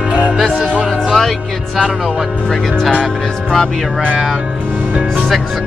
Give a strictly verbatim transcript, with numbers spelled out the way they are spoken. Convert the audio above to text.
This is what it's like. It's, I don't know what friggin' time it is. Probably around six.